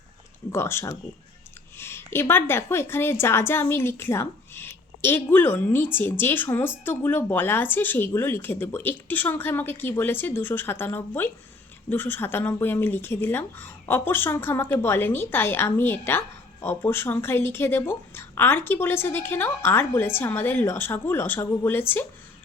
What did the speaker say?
গসাগু। এবার দেখো, এখানে যা যা আমি লিখলাম, এগুলোর নিচে যে সমস্তগুলো বলা আছে সেইগুলো লিখে দেবো। একটি সংখ্যা আমাকে কি বলেছে? 297। 297 আমি লিখে দিলাম। অপর সংখ্যা আমাকে বলেনি, তাই আমি এটা অপর সংখ্যায় লিখে দেব। আর কি বলেছে দেখে নাও। আর বলেছে আমাদের লসাগু, লসাগু বলেছে।